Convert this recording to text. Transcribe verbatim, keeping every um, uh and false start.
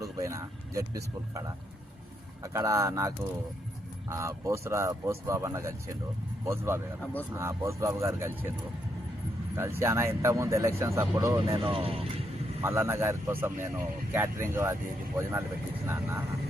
పోయినా ZP school కాడ. అక్కడ నాకు ఆ, బోసురా బోస్ బాబు అన్న కలిసిండు. బోస్ బాబే కదా? ఆ, బోస్ బాబు గారు కలిసిండ్రు. కలిసి, అన్న, ఇంతకుముందు ఎలక్షన్స్ అప్పుడు నేను మల్లన్న గారి కోసం నేను క్యాటరింగ్ అది ఇది భోజనాలు పెట్టించిన అన్న.